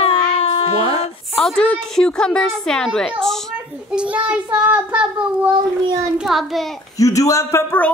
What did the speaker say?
What? I'll do a cucumber sandwich. And I saw a pepperoni on top of it. You do have pepperoni?